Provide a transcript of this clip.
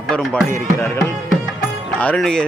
அப்பரும் பாடியிருக்கிறார்கள். Arunagiri.